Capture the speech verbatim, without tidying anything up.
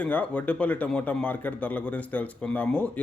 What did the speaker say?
Vaddipalli tomato market ధరల గురించి తెలుసుకుందాము.